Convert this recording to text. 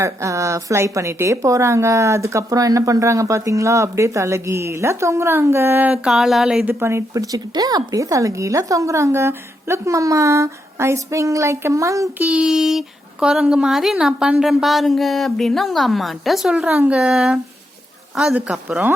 Fly பண்ணிட்டே போறாங்க. அதுக்கப்புறம் என்ன பண்றாங்க பாத்தீங்களா? அப்படியே தலைகீழ தொங்குறாங்க. காலால இது பண்ணிட்டு பிடிச்சுக்கிட்டு அப்படியே தலைகீழ தொங்குறாங்க. "Look mama, I swing like a monkey." குரங்கு மாதிரி நான் பண்றேன் பாருங்க அப்படின்னு அவங்க அம்மாட்ட சொல்றாங்க. அதுக்கப்புறம்.